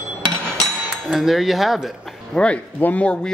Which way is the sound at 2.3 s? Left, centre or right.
Centre.